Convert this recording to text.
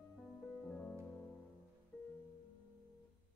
(no speech)